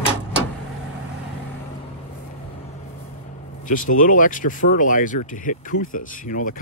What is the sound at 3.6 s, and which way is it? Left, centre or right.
Speech, left.